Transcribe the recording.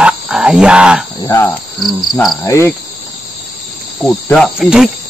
Ayah. Ya. Naik kuda. Dik.